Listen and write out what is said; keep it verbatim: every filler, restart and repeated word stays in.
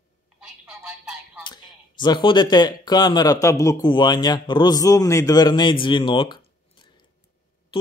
Заходите камера та блокування, розумний дверний дзвінок.